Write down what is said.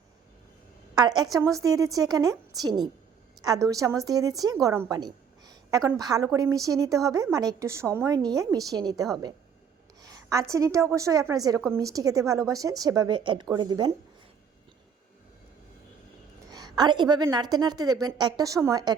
আর 1 চামচ দিয়ে দিচ্ছি এখানে চিনি, আর 2 চামচ দিয়ে দিচ্ছি গরম পানি। এখন ভালো করে মিশিয়ে নিতে হবে, মানে একটু সময় নিয়ে মিশিয়ে নিতে হবে। আর চিনিটা অবশ্যই আপনারা যেরকম মিষ্টি খেতে ভালোবাসেন সেভাবে অ্যাড করে দিবেন। আর এভাবে নাড়তে নাড়তে দেখবেন একটা সময়।